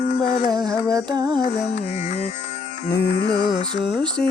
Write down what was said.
వరాహవతారం నీలో సృష్టి.